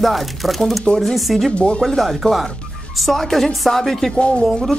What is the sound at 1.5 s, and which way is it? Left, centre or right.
Speech, left.